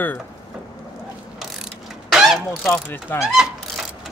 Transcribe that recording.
Almost off of this thing.